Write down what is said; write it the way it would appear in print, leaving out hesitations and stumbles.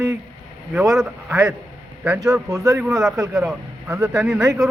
व्यवहारात आहेत त्यांच्यावर फौजदारी गुन्हा दाखल करावा आणि जर त्यांनी नाही करू.